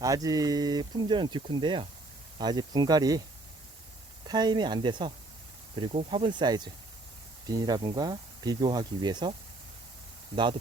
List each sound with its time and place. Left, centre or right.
0.0 s speech: centre
4.3 s speech: centre